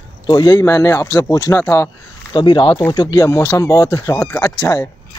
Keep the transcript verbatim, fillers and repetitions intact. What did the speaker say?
तो यही मैंने आपसे पूछना था। तो अभी रात हो चुकी है, मौसम बहुत रात का अच्छा है।